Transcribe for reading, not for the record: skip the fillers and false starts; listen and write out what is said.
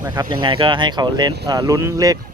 นะครับ ยังไงก็ให้เขาเล่นลุ้นเลข